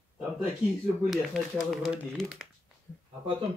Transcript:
Там такие же были, я сначала вроде их, а потом.